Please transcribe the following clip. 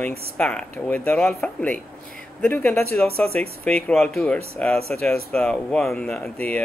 Spat with the royal family. The Duke and Duchess of Sussex fake royal tours, such as the one they